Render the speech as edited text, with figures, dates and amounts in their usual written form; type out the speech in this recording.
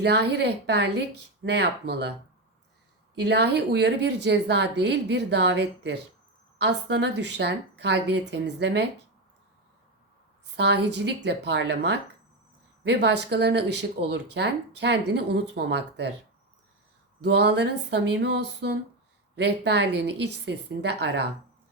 İlahi rehberlik ne yapmalı? İlahi uyarı bir ceza değil, bir davettir. Aslana düşen kalbini temizlemek, sahicilikle parlamak ve başkalarına ışık olurken kendini unutmamaktır. Duaların samimi olsun, rehberliğini iç sesinde ara.